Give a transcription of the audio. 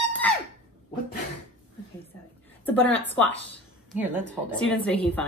What the? Okay, sorry. It's a butternut squash. Here, let's hold it. Steven's making fun.